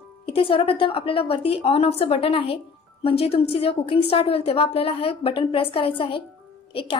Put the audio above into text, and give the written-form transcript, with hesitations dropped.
इथे सर्वप्रथम आपल्याला वरती ऑन ऑफचं बटन आहे, म्हणजे तुमची जेव्हा कुकिंग स्टार्ट होईल तेव्हा आपल्याला हे बटन प्रेस करायचं आहे. एक.